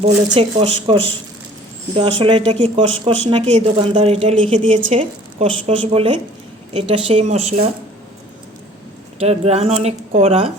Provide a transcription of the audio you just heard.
বলেছে কসকস, কিন্তু আসলে এটা কি কসকস নাকি দোকানদার এটা লিখে দিয়েছে কসকস বলে। এটা সেই মশলা, এটার গ্রান অনেক কড়া।